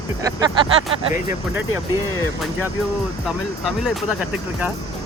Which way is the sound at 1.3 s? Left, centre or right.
Left.